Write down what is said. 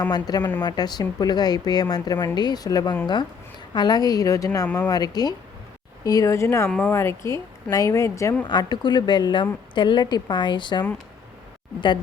మంత్రం అనమాట. సింపుల్గా అయిపోయే మంత్రం అండి, సులభంగా. అలాగే ఈ రోజున అమ్మవారికి నైవేద్యం అటుకులు బెల్లం, తెల్లటి పాయసం.